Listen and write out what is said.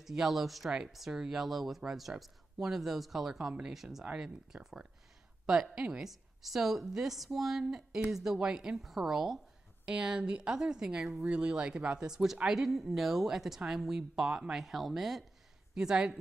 Yellow stripes or yellow with red stripes. One of those color combinations. I didn't care for it. But anyways, so this one is the white and pearl. And the other thing I really like about this, which I didn't know at the time we bought my helmet, because I